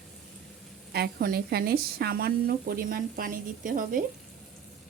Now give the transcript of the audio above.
এখন এখানে সামান্য পরিমাণ পানি দিতে হবে।